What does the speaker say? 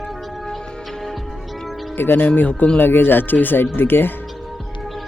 এখানে আমি হুকুম লাগিয়ে যাচ্ছি ওই সাইড দিকে।